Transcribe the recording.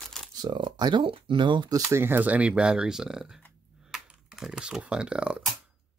So I don't know if this thing has any batteries in it. I guess we'll find out.